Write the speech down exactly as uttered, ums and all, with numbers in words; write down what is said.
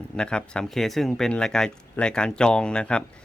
นะครับ สามเค ซึ่งเป็นรายการรายการจองนะครับ